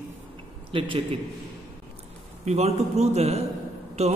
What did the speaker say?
Let's check it. We want to prove the term.